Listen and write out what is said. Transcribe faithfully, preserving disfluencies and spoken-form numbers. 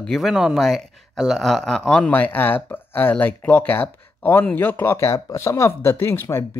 Given on my uh, uh, on my app, uh, like clock app, on your clock app, some of the things might be.